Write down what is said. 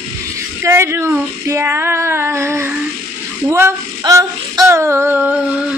करूं प्यार वो ओ ओ।